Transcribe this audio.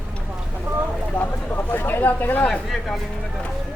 Teka lang, teka lang.